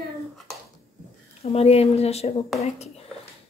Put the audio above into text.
A Maria M já chegou por aqui.